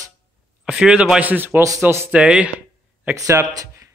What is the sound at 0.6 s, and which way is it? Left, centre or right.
Speech, centre.